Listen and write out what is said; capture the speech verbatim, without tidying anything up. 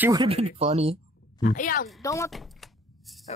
She would have been funny. Yeah, don't let.